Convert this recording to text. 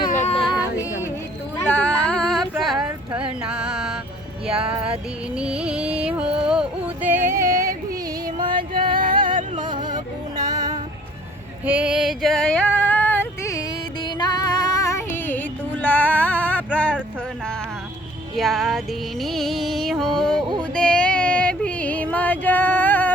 ही तुला प्रार्थना, या दिनी हो उदे भीम जन्म पुन्हा. हे जयंती दिनाही तुला प्रार्थना, या दिनी हो उदे भीम.